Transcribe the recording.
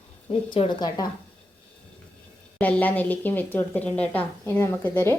വെച്ച് കൊടുക്കാം കേട്ടോ. എല്ലാ നെല്ലിക്കയും വെച്ച് കൊടുത്തിട്ടുണ്ട് കേട്ടോ. ഇനി നമുക്കിതൊരു